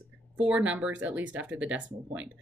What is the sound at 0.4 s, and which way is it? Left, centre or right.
Speech, right.